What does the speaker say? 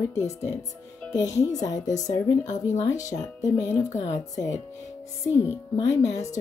Distance. Gehazi, the servant of Elisha, the man of God, said, "See, my master